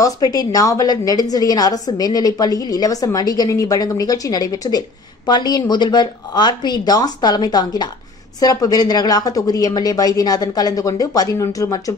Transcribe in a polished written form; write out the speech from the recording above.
லாஸ்பேட்டை நாவலர் நெடுஞ்செழியன் அரசு மேல்நிலைப் பள்ளியில் இலவச மடிகணினி வழங்கும் நிகழ்ச்சி நடைபெற்றதில் பள்ளியின் முதல்வர் RP Das தலைமை தாங்கினார். சிறப்பு விருந்தினர்களாக தொகுதி MLA Vaidyanathan கலந்து கொண்டு 11 மற்றும்